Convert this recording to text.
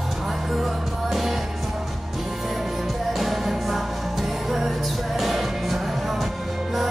I grew up on hip hop, you fit me better than my favorite sweater. I know.